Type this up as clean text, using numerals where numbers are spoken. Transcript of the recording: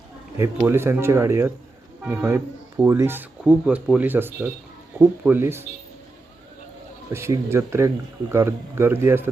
हे पोलिसांची गाडी आहेत आणि हय पोलीस, खूप पोलीस असतात, खूप पोलीस. अशी जत्रेक गर्दी असतात.